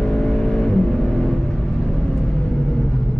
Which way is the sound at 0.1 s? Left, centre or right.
Centre.